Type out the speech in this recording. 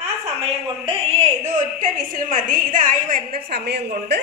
ആ സമയം കൊണ്ട് ഇത് ഒറ്റ വിസിൽ മതി. ഇതായി വരുന്ന സമയം കൊണ്ട്.